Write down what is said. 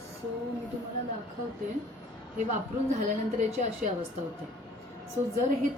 So मी तुम्हाला दाखवते, हे वापरून झाल्यानंतर याची अशी अवस्था होते. सो जर हे